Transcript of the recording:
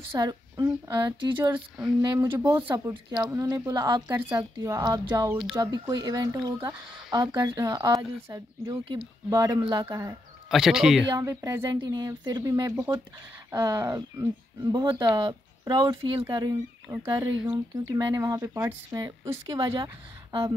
Sir, उन teachers ने मुझे बहुत सपोर्ट किया। उन्होंने बोला, आप कर सकती हो, आप जाओ, जब भी कोई इवेंट होगा आप कर। आदिल सर, जो कि बारामूला का है। अच्छा, ठीक है। यहाँ पे प्रेजेंट ही नहीं है, फिर भी मैं बहुत बहुत प्राउड फील कर रही हूँ क्योंकि मैंने वहाँ पे पार्टिसिपेट, उसकी वजह।